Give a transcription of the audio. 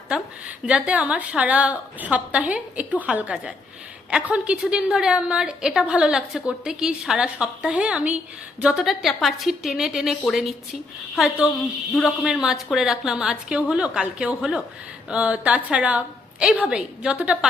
যাতে আমার সারা সপ্তাহে একটু হালকা যায়। এখন কিছুদিন ধরে আমার এটা ভালো লাগছে করতে কি সারা সপ্তাহে আমি যতটা পারছি টেনে টেনে করে নিচ্ছি। হয়তো দু রকমের মাছ করে রাখলাম, আজকেও হলো কালকেও হলো। তাছাড়া এইভাবেই যতটা।